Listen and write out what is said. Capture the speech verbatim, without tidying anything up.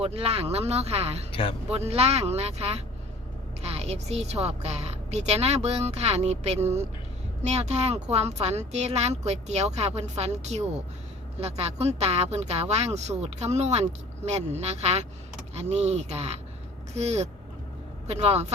บนล่างน้ำเนาะค่ะ ครับ บนล่างนะคะ ค่ะ FC ชอบกะพิจารณาเบิ้งค่ะนี่เป็นแนวทางความฝันเจ๊ร้านก๋วยเตี๋ยวค่ะเพิ่นฝันคิวแล้วก็คุณตาเพิ่นกะว่างสูตรคำนวณแม่นนะคะ อันนี้กะคือเพิ่นบอก